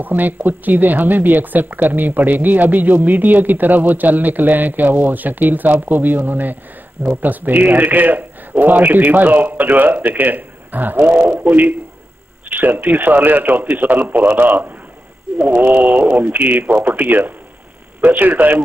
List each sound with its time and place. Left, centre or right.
0.0 s a man's voice: right